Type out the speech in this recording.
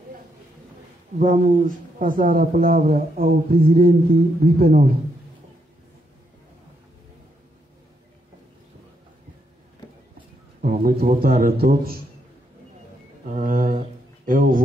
Vamos passar a palavra ao presidente do IPNOL. Bom, muito boa tarde a todos. Eu vou